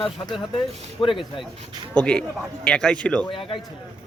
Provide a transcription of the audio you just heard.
সাথে সাথে পড়ে গেছে আর কি। ওকে একাই ছিল? ও একাই ছিল।